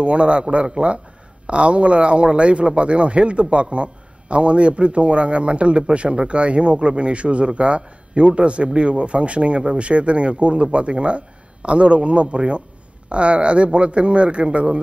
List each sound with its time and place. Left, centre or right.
0.0 s a man's voice: right